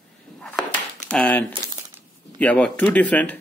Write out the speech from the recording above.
And you have two different.